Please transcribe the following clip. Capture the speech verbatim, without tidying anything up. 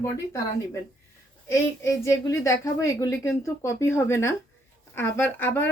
Body তারা নেবেন। এই এই যেগুলি দেখাবো এগুলি কিন্তু কপি হবে না। আবার আবার।